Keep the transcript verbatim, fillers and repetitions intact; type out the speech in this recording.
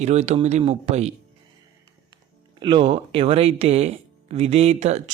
ఇరవై తొమ్మిది ముప్పైలో ఎవరైతే విధేయత.